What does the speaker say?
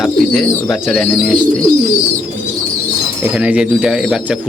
লাপ্পিতে ওই বাচ্চারা এনে নিয়ে আসছে। এখানে যে দুইটা বাচ্চা।